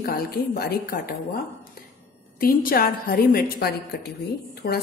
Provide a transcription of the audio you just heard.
निकाल के बारीक काटा हुआ, 3-4 हरी मिर्च बारीक कटी हुई, थोड़ा।